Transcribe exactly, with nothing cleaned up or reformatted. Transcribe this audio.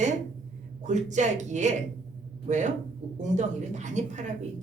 골짜기에 뭐예요? 웅덩이를 많이 파라고.